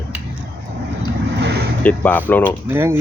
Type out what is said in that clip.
เฮ็ดบาปลาวเนาะ แม่น